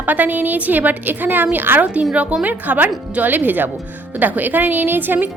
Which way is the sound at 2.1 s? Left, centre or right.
Right.